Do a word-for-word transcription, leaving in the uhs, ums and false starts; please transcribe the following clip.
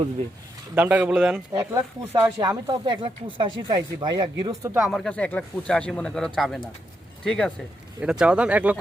বুঝবে। দামটাকে বলে দেন। এক লাখ পঁচাশি। আমি তো এক লাখ পঁচাশি চাইছি ভাইয়া, গৃহস্থ তো আমার কাছে এক লাখ পঁচাশি মনে করো চাবে না, ঠিক আছে। এটা চাওয়া দাম এক লক্ষ।